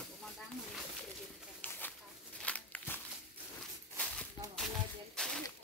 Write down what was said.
Vou mandar a mãe escrever no canal da Fátima. Mandar o celular dela escrever.